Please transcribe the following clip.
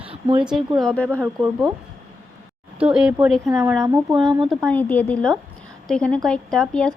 মরিচের গুঁড়াও ব্যবহার করব। তো এরপর এখানে আমার আম্মু পরিমাণ মতো পানি দিয়ে দিল। তো এখানে কয়েকটা পেঁয়াজ।